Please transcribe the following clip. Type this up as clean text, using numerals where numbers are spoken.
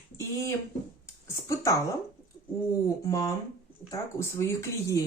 І спитала у мам, так, у своїх клієнтів.